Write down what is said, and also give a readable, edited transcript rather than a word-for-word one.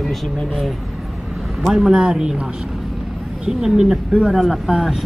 Menee maailman ääriin asti. Sinne minne pyörällä pääsee.